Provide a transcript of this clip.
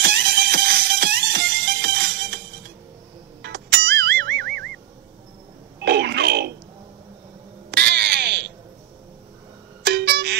Oh no!